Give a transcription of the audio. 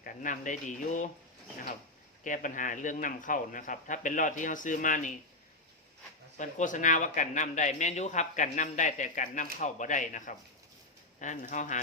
กันน้ำได้ดีอยู่นะครับ แก้ปัญหาเรื่องน้ำเข้านะครับ ถ้าเป็นหลอดที่เราซื้อมานี่ เพิ่นโฆษณาว่ากันน้ำได้แม่นอยู่ครับกันน้ำได้แต่กันน้ำเข้าบ่ได้นะครับ นั่นเฮาหา